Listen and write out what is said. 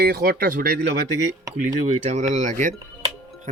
এই খড়টা ছুটাই দিলে ওখান থেকে খুলি দেবো, এটা আমরা লাগে।